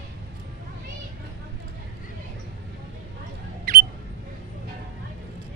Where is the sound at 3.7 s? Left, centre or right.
Right.